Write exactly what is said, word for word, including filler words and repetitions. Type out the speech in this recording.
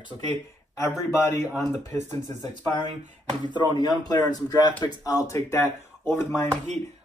Okay, everybody on the Pistons is expiring, and if you throw in a young player and some draft picks, I'll take that over the Miami Heat.